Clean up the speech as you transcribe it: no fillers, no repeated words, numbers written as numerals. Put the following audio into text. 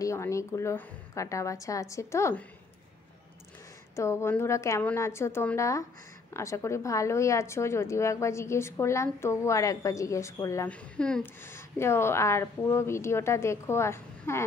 অনেকগুলো কাটা বাছা আছে তো। তো বন্ধুরা কেমন আছো তোমরা? আশা করি ভালোই আছো। যদিও একবার জিজ্ঞেস করলাম, তবু আর একবার জিজ্ঞেস করলাম। আর পুরো ভিডিওটা দেখো। হ্যাঁ।